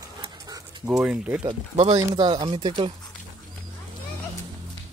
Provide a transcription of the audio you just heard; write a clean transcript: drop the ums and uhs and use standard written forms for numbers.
Go into it. බබා ඉන්න අමිත් එක්ක.